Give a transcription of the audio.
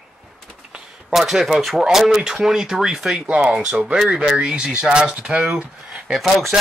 Like I said, folks, we're only 23 feet long, so very, very easy size to tow. And folks,